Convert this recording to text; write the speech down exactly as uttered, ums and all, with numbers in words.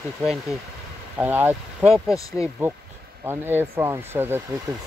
twenty, and I purposely booked on Air France so that we could.